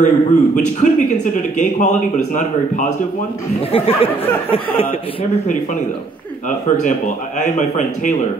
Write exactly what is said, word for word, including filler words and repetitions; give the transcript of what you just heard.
Very rude, which could be considered a gay quality, but it's not a very positive one. uh, it can be pretty funny, though. Uh, for example, I, I had my friend Taylor.